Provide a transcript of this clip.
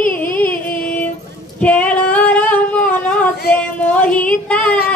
ଖେଳର ମନ ସେ ମୋହିତା।